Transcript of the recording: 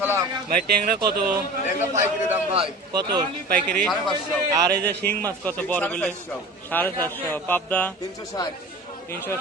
ভাই ট্যাংরা কত? পাইকারি দাম ভাই। কত পাইকারি? আর এই যে শিং মাছ কত বড়গুলো? 450। পাবদা 360। 300।